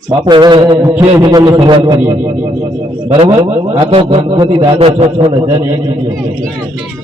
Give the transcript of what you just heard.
બાપુ, હવે મુખ્ય યજમાનની શરૂઆત કરીએ, બરોબર? આ તો ગણપતિ દાદા 56,001 રૂપિયો.